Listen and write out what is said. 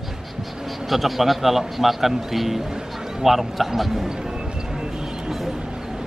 Cocok banget kalau makan di warung Cak Mat ini.